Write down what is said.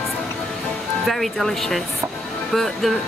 Very delicious. But the